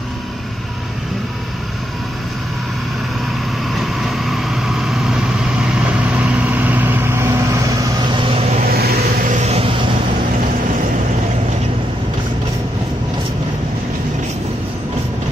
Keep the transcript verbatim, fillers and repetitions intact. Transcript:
(no speech)